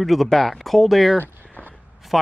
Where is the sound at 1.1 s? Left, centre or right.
Left.